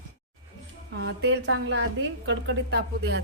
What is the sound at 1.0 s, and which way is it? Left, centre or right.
A woman's voice, right.